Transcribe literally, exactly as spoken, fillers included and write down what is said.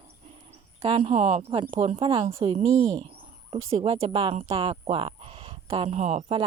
การห่อผลฝรั่งสุยมี่ รู้สึกว่าจะบางตากว่า การห่อฝรั่ง